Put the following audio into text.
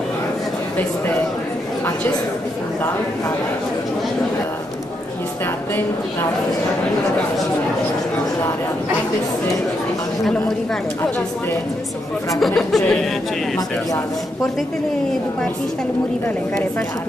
Peste acest fundal care este atent la la realitate se adună aceste fragmente materiale. Portretele după artiști al Murivale, în care fac și